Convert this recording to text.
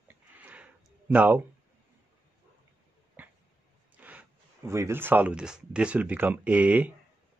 Now we will solve this. This will become A.